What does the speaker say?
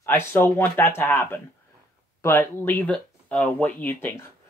I so want that to happen. But leave it what you think.